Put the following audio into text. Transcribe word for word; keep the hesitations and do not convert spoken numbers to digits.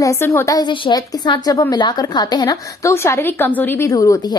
लहसुन होता है इसे शहद के साथ जब हम मिलाकर खाते हैं ना तो शारीरिक कमजोरी भी दूर होती है।